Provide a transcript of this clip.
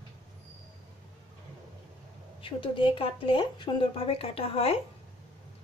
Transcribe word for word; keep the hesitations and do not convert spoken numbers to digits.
সুতো দিয়ে কাটলে সুন্দরভাবে কাটা হয়।